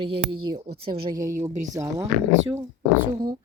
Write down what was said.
Оце вже я її обрізала, оцього.